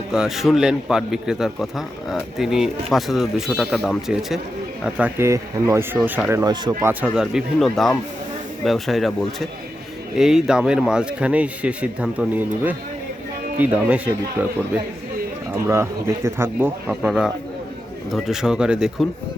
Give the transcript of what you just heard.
শুনলেন পাট বিক্রেতার কথা। তিনি ৫,২০০ টাকা দাম চেয়েছে। তাকে ৯০০, ৯৫০, ৫,০০০ বিভিন্ন দাম ব্যবসায়ীরা বলছে। এই দামের মাঝখানেই সে সিদ্ধান্ত নিয়ে নিবে কি দামে সে বিক্রয় করবে। আমরা দেখতে থাকবো, আপনারা ধৈর্য সহকারে দেখুন।